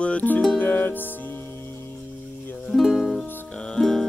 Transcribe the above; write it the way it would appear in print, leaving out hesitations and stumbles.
To that sea of sky.